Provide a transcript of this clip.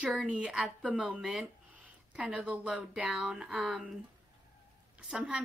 Journey at the moment, kind of the lowdown. Sometimes